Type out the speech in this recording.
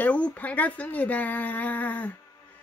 매우 반갑습니다.